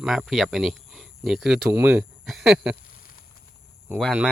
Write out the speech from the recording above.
มาเพียบอันนี้ นี่คือถุงมือ เมื่อวานมา